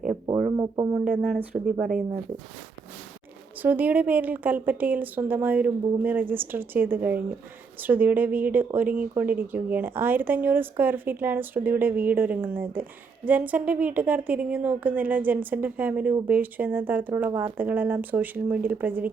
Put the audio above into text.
എപ്പോഴും ഒപ്പമുണ്ടെന്നാണ് ശ്രുതി പറയുന്നത്. ശ്രുതിയുടെ പേരിൽ കൽപ്പറ്റയിൽ സ്വന്തമായൊരു ഭൂമി രജിസ്റ്റർ ചെയ്ത് കഴിഞ്ഞു. ശ്രുതിയുടെ വീട് ഒരുങ്ങിക്കൊണ്ടിരിക്കുകയാണ്. 1500 സ്ക്വയർ ഫീറ്റിലാണ് ശ്രുതിയുടെ വീടൊരുങ്ങുന്നത്. ജെൻസന്റെ വീട്ടുകാർ തിരിഞ്ഞു നോക്കുന്നില്ല, ജെൻസന്റെ ഫാമിലി ഉപേക്ഷിച്ചു എന്ന തരത്തിലുള്ള വാർത്തകളെല്ലാം സോഷ്യൽ മീഡിയയിൽ.